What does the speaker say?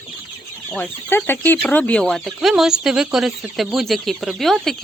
Ось, це такий пробіотик. Ви можете використати будь-який пробіотик.